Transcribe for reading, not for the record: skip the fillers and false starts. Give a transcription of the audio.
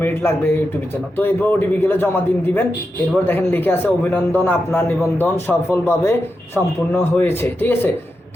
Minute লাগবে ইউটিউবের জন্য। তো এরপর ওটিপি গেলে জমা দিবেন। এরপর দেখেন লিখে আছে অভিনন্দন, আপনার নিবন্ধন সফলভাবে সম্পূর্ণ হয়েছে, ঠিক আছে।